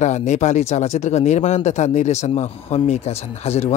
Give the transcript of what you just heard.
नेपाली चलचित्रको निर्माण तथा निर्देशनमा होमिएका छन्। हजुर।